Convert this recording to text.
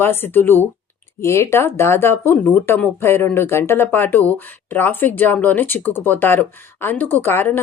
నివాసితులు ఏటా దాదాపు 132 గంటల పాటు ట్రాఫిక్ జామ్లోనే చిక్కుకుపోతారు. అందుకు కారణం.